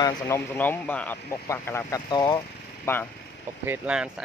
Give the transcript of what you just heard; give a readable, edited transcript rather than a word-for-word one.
បានសនំសនំបាទអត់បុកប៉ះក្លាប់កាត់តបាទប្រភេទឡានស្